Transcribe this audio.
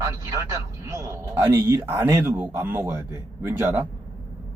난 일할 땐 못 먹어. 아니, 일 안 해도 안 먹어야 돼. 왠지 알아?